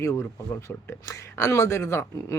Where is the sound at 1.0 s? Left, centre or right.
Left.